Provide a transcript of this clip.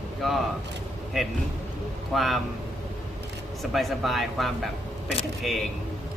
ก็เห็น ความ สบายๆ ความแบบเป็นกันเอง